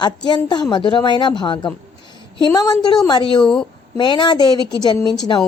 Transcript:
అత్యంత మధురమైన భాగం. హిమవంతుడు మరియు మేనాదేవికి జన్మించిన.